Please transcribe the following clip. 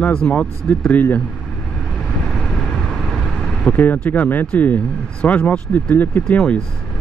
Nas motos de trilha, porque antigamente só as motos de trilha que tinham isso.